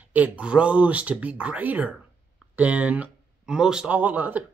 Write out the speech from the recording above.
It grows to be greater than most all other.